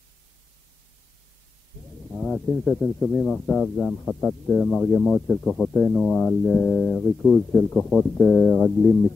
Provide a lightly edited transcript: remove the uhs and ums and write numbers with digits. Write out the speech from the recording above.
הרעשים שאתם שומעים עכשיו זה הנחתת מרגמות של כוחותינו על ריכוז של כוחות רגלים.